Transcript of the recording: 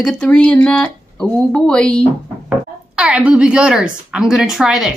Omega-3 in that. Oh boy. All right, booby goaters, I'm gonna try this.